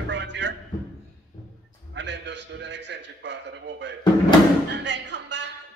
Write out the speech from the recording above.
Front here, and then just do the eccentric part of the overhead. And then come back.